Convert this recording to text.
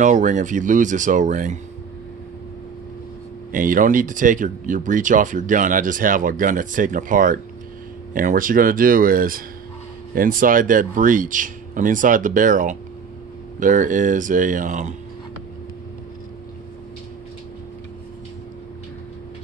O-ring if you lose this O-ring. And you don't need to take your breech off your gun. I just have a gun that's taken apart. And what you're going to do is, inside that breech, I mean inside the barrel, there is a